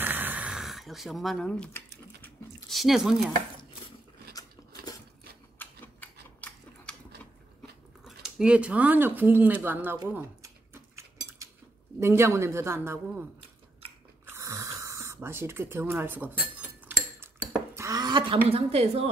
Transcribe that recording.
역시 엄마는 신의 손이야. 이게 전혀 궁둥내도 안 나고 냉장고 냄새도 안 나고 맛이 이렇게 개운할 수가 없어. 다 담은 상태에서.